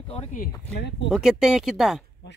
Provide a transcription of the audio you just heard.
Olha aqui, mas é pouco. O que tem aqui dá?